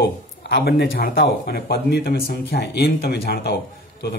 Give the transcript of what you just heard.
આ બંને જાણતા હો અને પદની તમે સંખ્યા એન તમે જાણતા હો તો.